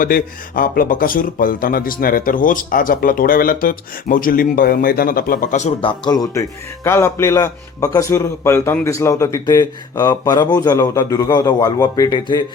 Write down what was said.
मध्ये आपला बकासूर पलताना दिसणार आहे. तर होच आज आपला थोड्या वेळातच मौजे लिंब मैदानात आपला बकासूर दाखल होतोय. काल आपल्याला बकासूर पळताना दिसला होता, तिथे पराभव झाला होता, दुर्गा होता वालवा पेठ येथे.